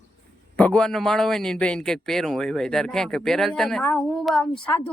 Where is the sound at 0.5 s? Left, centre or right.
Centre.